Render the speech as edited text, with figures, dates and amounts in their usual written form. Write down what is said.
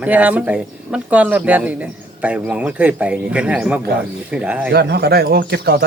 มันอาจสิไป มันก่อนรถแดดอีกเด้ ไปหมองมันเคยไปนี่ก็น่ามาบอกอีกคือได้ ย้อนเขาก็ได้โอ้79